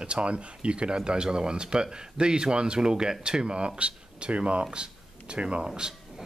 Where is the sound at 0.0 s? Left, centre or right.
Right.